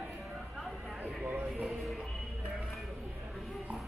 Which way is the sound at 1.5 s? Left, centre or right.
Centre.